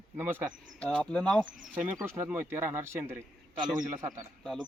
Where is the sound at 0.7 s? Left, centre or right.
Centre.